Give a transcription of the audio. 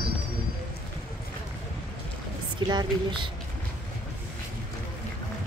Eskiler bilir.